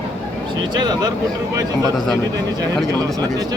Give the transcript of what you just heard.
46,000 कोटी रुपयाची जर निधी त्यांनी जाहीर केला होता, त्याच्या.